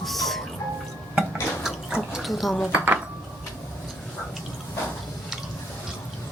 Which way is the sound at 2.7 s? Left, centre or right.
Right.